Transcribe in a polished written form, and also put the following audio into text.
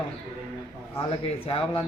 వాళ్ళకి సేవలు.